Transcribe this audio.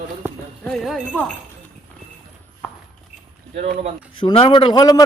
সোনার মডেল কয় নম্বর?